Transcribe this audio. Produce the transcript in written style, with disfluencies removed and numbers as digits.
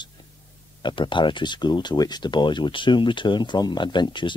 a preparatory school to which the boys would soon return from adventures